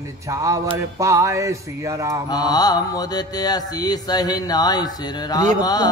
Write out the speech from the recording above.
निछावर पाए सिया रामा। मुदित असीस ही नाई सिर रामा।